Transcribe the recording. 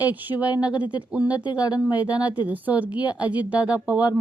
1 शिवाजीनगर येथील उन्नती गार्डन मैदानातील स्वर्गीय अजितदादा पवार.